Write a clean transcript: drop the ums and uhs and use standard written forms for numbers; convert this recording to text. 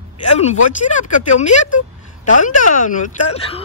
Eu não vou tirar, porque eu tenho medo. Tá andando, tá andando.